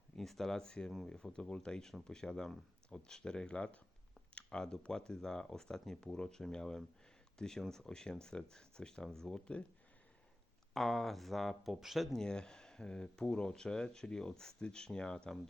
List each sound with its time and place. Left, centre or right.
0.2 s speech: centre; by 3.8 s left
4.4 s speech: centre
10.8 s speech: centre
12.1 s speech: centre